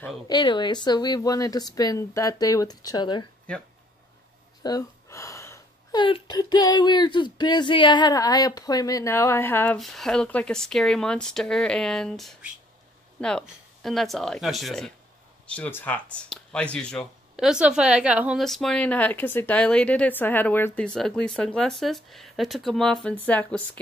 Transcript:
Whoa. Anyway, so we wanted to spend that day with each other. Yep. So, and today we were just busy. I had an eye appointment. Now I look like a scary monster, and no, and that's all I can say. No, she doesn't. She looks hot, as usual. It was so funny. I got home this morning because I dilated it, so I had to wear these ugly sunglasses. I took them off, and Zach was scared.